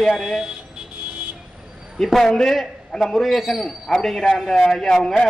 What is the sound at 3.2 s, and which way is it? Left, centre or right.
Speech, centre.